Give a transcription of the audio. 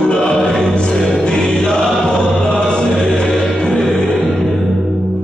Encendida por las estrellas.